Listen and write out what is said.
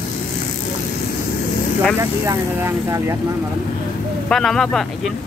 Itu aja sih yang saya lihat malam. Pak, nama Pak, izin.